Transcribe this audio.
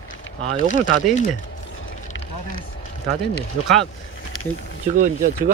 아, 요거는 다 돼 있네. 다 됐어. 다 됐네. 저거 이제 저거.